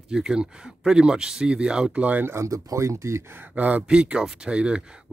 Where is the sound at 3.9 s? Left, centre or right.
Right.